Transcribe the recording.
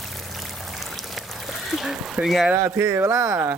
เป็นไงล่ะ เท่ปะล่ะ